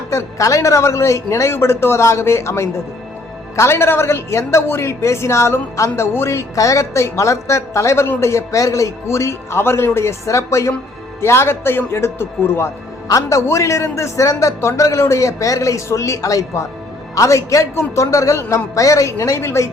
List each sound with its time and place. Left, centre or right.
0.1 s a woman's voice: left
13.1 s a woman's voice: left